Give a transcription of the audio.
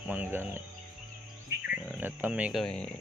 මං හිතන්නේ. නැත්තම් මේක මේ.